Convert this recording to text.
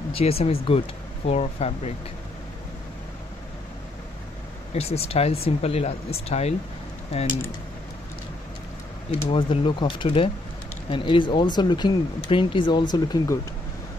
GSM is good for fabric. It's a style, simple style, and it was the look of today, and it is also looking, print is also looking good.